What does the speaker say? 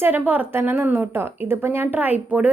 നേരം പുറത്ത് തന്നെ നിന്നു കേട്ടോ. ഇതിപ്പോൾ ഞാൻ ട്രൈപ്പോഡ്.